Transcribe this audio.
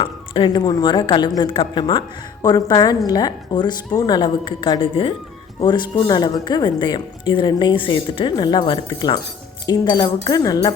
2-3 முறை கழுவுனதுக்கப்புறமா ஒரு பேனில் ஒரு ஸ்பூன் அளவுக்கு கடுகு, ஒரு ஸ்பூன் அளவுக்கு வெந்தயம், இது ரெண்டையும் சேர்த்துட்டு நல்லா வறுத்துக்கலாம். இந்த அளவுக்கு நல்லா